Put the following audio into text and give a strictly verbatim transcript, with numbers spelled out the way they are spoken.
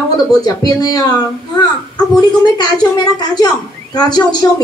我都无食冰的啊。啊，啊无你讲欲嘉奖，欲按怎嘉奖？嘉奖这种。